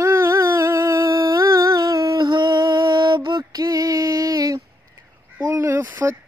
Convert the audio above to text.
की उल्फत।